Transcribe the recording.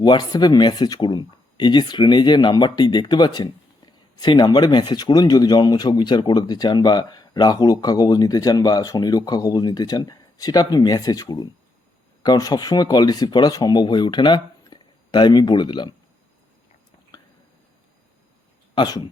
হোয়াটসঅ্যাপে মেসেজ করুন। এই যে স্ক্রিনে যে নাম্বারটি দেখতে পাচ্ছেন, সেই নাম্বারে মেসেজ করুন। যদি জন্মছক বিচার করতে চান বা রাহু রক্ষা কবচ নিতে চান বা শনি রক্ষা কবচ নিতে চান, সেটা আপনি মেসেজ করুন। কারণ সবসময় কল রিসিভ করা সম্ভব হয়ে ওঠে না, তাই আমি বলে দিলাম। আসুন।